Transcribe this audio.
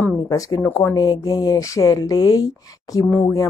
Li, paske nou konnen genyen Shirley ki mouri.